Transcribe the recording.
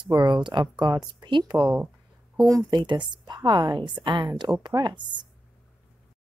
World of God's people whom they despise and oppress.